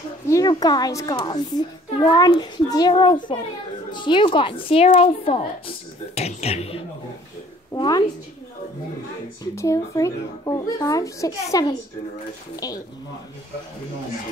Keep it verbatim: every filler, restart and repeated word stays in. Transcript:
You guys got one, zero votes. You got zero votes. One, two, three, four, five, six, seven, eight.